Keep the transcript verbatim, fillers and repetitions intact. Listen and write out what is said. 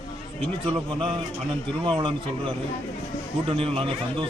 இன்னும் சொல்லப்போனால் அண்ணன் திருமாவளவன் சொல்கிறாரு, கூட்டணியில் நாங்கள் சந்தோஷம்.